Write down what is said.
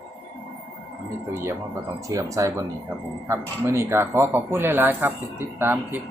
มีตัวเหยียบเราก็ต้องเชื่อมใส่บนนี้ครับผมครับมื้อนี้ก็ขอขอบคุณหลายๆครับที่ติดตามคลิป